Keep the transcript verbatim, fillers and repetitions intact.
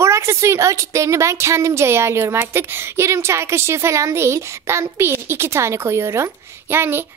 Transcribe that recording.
Borakslı suyun ölçütlerini ben kendimce ayarlıyorum artık. Yarım çay kaşığı falan değil. Ben bir iki tane koyuyorum. Yani.